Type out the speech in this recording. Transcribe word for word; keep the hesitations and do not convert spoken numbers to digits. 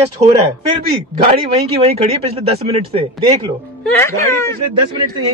हो रहा है, फिर भी गाड़ी वहीं की वहीं खड़ी है पिछले दस मिनट से। देख लो गाड़ी पिछले दस मिनट से।